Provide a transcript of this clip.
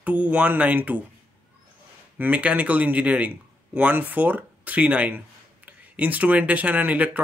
2192, mechanical engineering 1439, instrumentation and